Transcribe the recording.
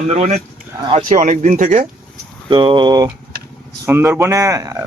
সুন্দরবনে আছি অনেক দিন থেকে, তো সুন্দরবনে।